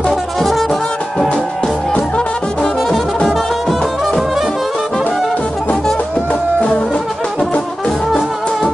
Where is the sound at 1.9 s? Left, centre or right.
Left.